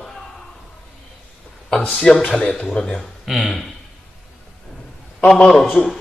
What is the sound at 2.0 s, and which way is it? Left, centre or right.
A man's voice, centre.